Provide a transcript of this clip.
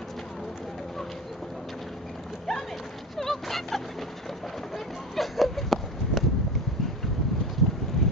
He's coming!